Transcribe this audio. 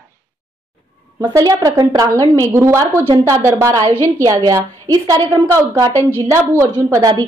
मसलिया प्रखंड प्रांगण में गुरुवार को जनता दरबार आयोजन किया गया। इस कार्यक्रम का उद्घाटन जिला भू अर्जुन पदाधिकारी।